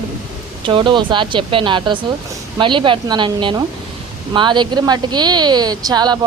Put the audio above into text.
చూడు ఒకసారి చెప్పాను అడ్రస్, మళ్ళీ పెడుతున్నానండి నేను. మా దగ్గర మట్టుకి చాలా.